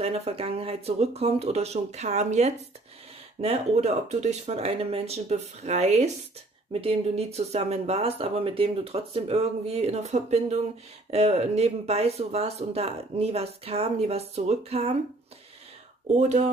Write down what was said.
Deiner Vergangenheit zurückkommt oder schon kam jetzt, ne? Oder ob du dich von einem Menschen befreist, mit dem du nie zusammen warst, aber mit dem du trotzdem irgendwie in einer Verbindung nebenbei so warst und da nie was kam, nie was zurückkam. Oder